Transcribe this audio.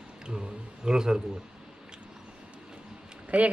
ઘણું સરખું. ખાઈએ.